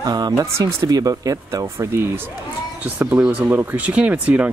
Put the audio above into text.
That seems to be about it though for these. Just the blue is a little creased. You can't even see it on